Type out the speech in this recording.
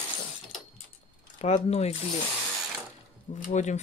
По одной игле вводим.